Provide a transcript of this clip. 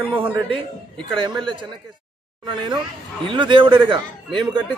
జగన్మోహన్ రెడ్డి ఇక్కడ ఎమ్మెల్యే చెన్నకేశవ నేను ఇల్లు దేవుడిగా మేము కట్టి.